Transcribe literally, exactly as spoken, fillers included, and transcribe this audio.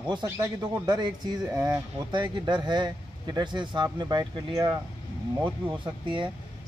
हो सकता है कि देखो डर एक चीज़ होता है कि डर है कि डर से सांप ने बाइट कर लिया, मौत भी हो सकती है।